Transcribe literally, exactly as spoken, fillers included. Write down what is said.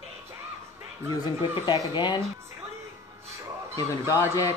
Using quick attack again. He's going to dodge it.